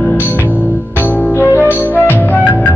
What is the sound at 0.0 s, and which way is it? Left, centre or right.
Music, left.